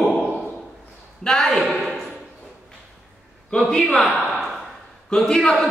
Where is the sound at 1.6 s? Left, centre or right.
Centre.